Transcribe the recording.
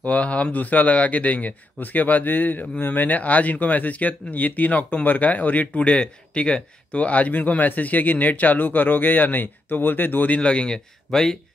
हम दूसरा लगा के देंगे। उसके बाद भी मैंने आज इनको मैसेज किया, ये 3 अक्टूबर का है और ये टुडे है, ठीक है। तो आज भी इनको मैसेज किया कि नेट चालू करोगे या नहीं, तो बोलते 2 दिन लगेंगे। भाई।